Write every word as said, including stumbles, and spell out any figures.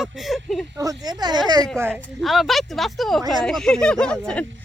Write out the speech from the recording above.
ও যেটা এই কয়। আমার বাস্তব বাস্তব কয়। মায়ের মতনই দেখা যায়।